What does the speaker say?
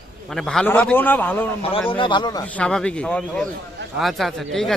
মানে ভালো বলতে খারাপও না, ভালো না, ভালো না, স্বাভাবিকই। স্বাভাবিক। আচ্ছা আচ্ছা, ঠিক আছে।